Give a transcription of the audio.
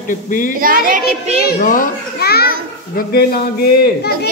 टिप्पी। रारे टिप्पी। ग। गग्गे लागे।